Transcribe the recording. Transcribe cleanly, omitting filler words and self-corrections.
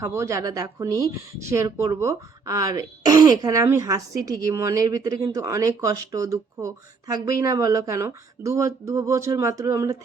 যারা দেখোনি শেয়ার করব। আর এখানে আমি হাসছি ঠিকই, মনের ভিতরে কিন্তু অনেক কষ্ট দুঃখ থাকবেই না বলো কেন? 2 বছর মাত্র আমরা।